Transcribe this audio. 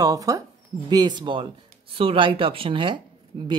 Of baseball. So right option ہے۔